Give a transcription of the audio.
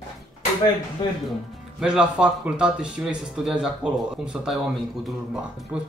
Bedroom. Mergi la facultate și vrei să studiezi acolo cum să tai oameni cu drujba. Îți poți.